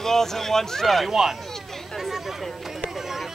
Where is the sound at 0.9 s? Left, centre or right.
Centre.